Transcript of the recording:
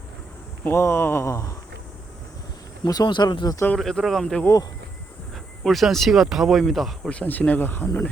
와, 무서운 사람들 저쪽으로 들어가면 되고 울산시가 다 보입니다. 울산 시내가 한눈에.